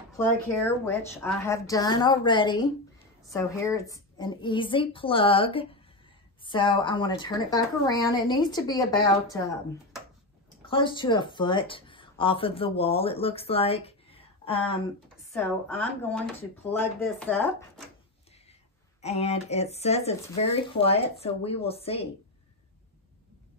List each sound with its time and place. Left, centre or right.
0.1 s speech: centre
10.6 s speech: centre
15.3 s speech: centre
18.9 s speech: centre